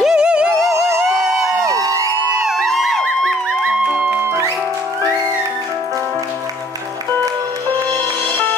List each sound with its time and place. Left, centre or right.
0.0 s music: centre
1.7 s music: right
2.4 s music: centre
3.8 s music: centre
4.2 s music: right